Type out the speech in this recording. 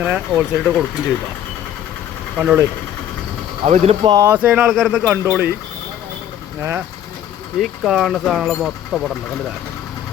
ഇങ്ങനെ ഹോൾസെയിലായിട്ട് കൊടുക്കും ചെയ്താ കണ്ടോളി. അപ്പോൾ ഇതിൽ പാസ് ചെയ്യുന്ന ആൾക്കാരൊന്ന് കണ്ടോളി. ഈ കാണുന്ന സാധനങ്ങൾ മൊത്തം പടം കണ്ടില്ലേ?